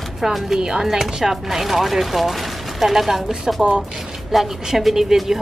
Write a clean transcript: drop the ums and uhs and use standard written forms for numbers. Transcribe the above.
From the online shop na in-order ko. Talagang gusto ko, lagi ko siyang binivideo.